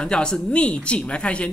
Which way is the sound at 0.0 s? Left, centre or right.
Centre.